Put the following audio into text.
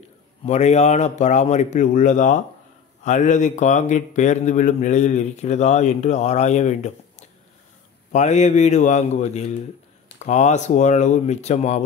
முறையான பராமரிப்பில் உள்ளதா அல்லது காங்கிரீட் பெயர்ந்து விழும் நிலையில் இருக்கிறதா என்று ஆராய வேண்டும். பழைய வீடு வாங்குவதில் காசு ஓரளவு மிச்சமாவது.